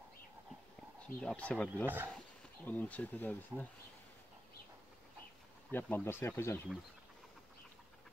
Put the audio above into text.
Şimdi apse var biraz. Onun şey tedavisini yapmadılarsa yapacağım şimdi.